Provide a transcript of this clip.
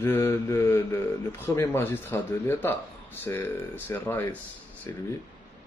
Le premier magistrat de l'État, c'est الرئيس, c'est lui.